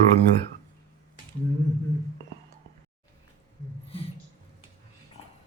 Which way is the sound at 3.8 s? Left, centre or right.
Centre.